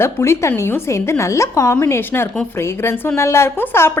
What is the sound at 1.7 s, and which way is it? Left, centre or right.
A woman's voice, left.